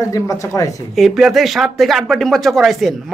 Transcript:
ডিম বাচ্চা করাইছি। এই পেয়ার থেকে 7 থেকে 8 বার ডিম বাচ্চা করাইছেন।